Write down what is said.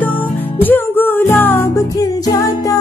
तो जो गुलाब खिल जाता।